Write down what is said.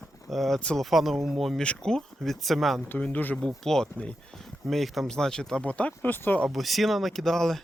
Целофановому мішку від цементу, він дуже був плотний. Ми їх там, значить, або так просто, або сіна накидали.